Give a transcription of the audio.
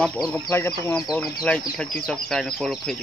បងប្អូនកុំភ្លេចណាពុកម៉ែបងប្អូនកុំភ្លេចជួយ Subscribe និង Follow Page។